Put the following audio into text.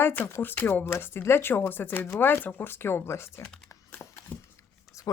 В Курській області? Для чого все це відбувається в Курській області?